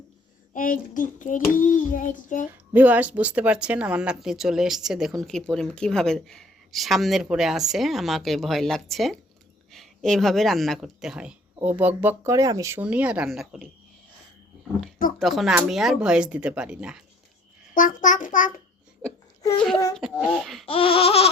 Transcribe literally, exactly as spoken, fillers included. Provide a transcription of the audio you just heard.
Viewers, বুঝতে পারছেন আমার নাতনি চলে এসছে। দেখুন কি পরিমাণ কীভাবে সামনের পরে আছে, আমাকে ভয় লাগছে। এইভাবে রান্না করতে হয়। ও বক বক করে, আমি শুনি আর রান্না করি, তখন আমি আর ভয়েস দিতে পারি না।